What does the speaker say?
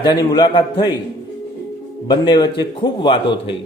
રાજાની મુલાકાત થઈ. બંને વચ્ચે ખૂબ વાતો થઈ.